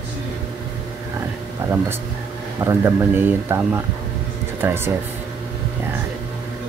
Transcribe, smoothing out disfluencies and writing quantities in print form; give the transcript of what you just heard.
Yan, para mas maramdaman niya yung tama sa tricep. Yan.